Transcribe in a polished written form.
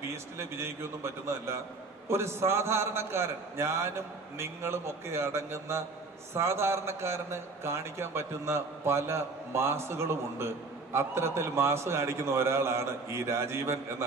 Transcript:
ബീസ്റ്റിലെ വിജയിക്കൊന്നും പറ്റുന്നതല്ല. ഒരു സാധാരണക്കാരൻ, ഞാനും നിങ്ങളും ഒക്കെ അടങ്ങുന്ന സാധാരണക്കാരന് കാണിക്കാൻ പറ്റുന്ന പല മാസുകളുമുണ്ട്. അത്തരത്തിൽ മാസ് കാണിക്കുന്ന ഒരാളാണ് ഈ രാജീവൻ എന്ന.